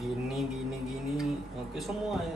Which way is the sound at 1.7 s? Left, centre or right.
Centre.